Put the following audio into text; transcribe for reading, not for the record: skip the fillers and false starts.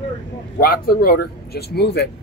Rock the rotor, just move it.